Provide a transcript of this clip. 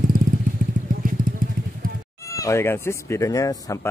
Oh ya guys, videonya sampai.